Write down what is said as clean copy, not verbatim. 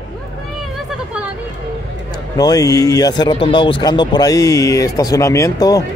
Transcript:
No, y hace rato andaba buscando por ahí estacionamiento.